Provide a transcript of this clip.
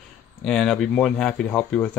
and I'll be more than happy to help you with